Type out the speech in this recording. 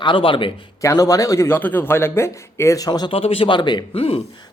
আরও বাড়বে। কেন বাড়ে? ওই যে যত যত ভয় লাগবে এর সমস্যা তত বেশি বাড়বে।